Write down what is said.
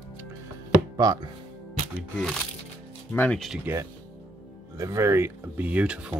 But we did manage to get the very beautiful